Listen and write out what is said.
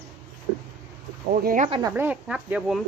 โอเคครับ อันดับแรกครับ เดี๋ยวผม